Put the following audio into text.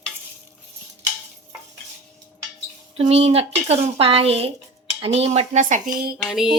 तुम्ही नक्की करून पहा हे आणि मटणासाठी. आणि.